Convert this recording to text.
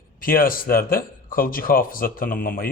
PLC'lerde kalıcı hafıza tanımlamayı.